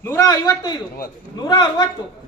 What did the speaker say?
155, 160.